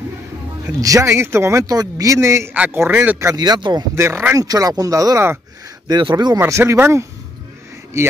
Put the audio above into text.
Ya en este momento viene a correr el candidato de Rancho La Fundadora de nuestro amigo Marcelo Iván. Y